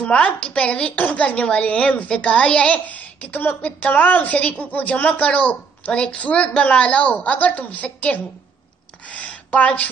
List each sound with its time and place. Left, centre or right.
0.0 s a woman's voice: left
0.9 s a woman's voice: left
2.7 s a child's voice: left
9.0 s a sound: left